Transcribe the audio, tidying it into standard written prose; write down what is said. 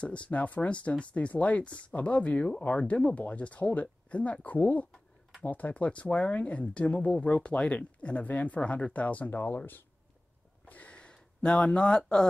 Now, for instance, these lights above you are dimmable. I just hold it. Isn't that cool? Multiplex wiring and dimmable rope lighting in a van for $100,000. Now, I'm not a